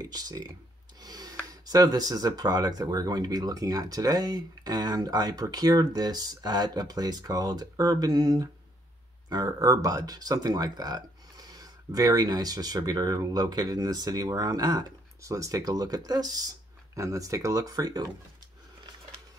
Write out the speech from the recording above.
THC. So this is a product that we're going to be looking at today, and I procured this at a place called Urban or Urbud, something like that. Very nice distributor located in the city where I'm at. So let's take a look at this, and let's take a look for you.